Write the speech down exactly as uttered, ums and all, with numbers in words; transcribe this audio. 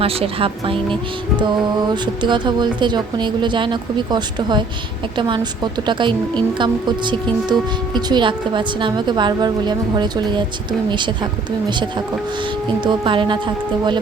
মাসের হাফ মাইনে। তো সত্যি কথা বলতে যখন এগুলো যায় না, খুবই কষ্ট হয়। একটা মানুষ কত টাকা ইনকাম করছে কিন্তু কিছুই রাখতে পারছে না। আমি ওকে বারবার বলি, আমি ঘরে চলে যাচ্ছি, তুমি মেসে থাকো, তুমি মেসে থাকো, কিন্তু ও পারে না থাকতে, বলে।